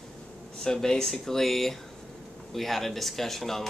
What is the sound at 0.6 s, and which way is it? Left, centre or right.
Speech, centre.